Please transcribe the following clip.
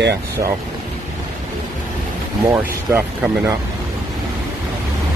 Yeah, so more stuff coming up.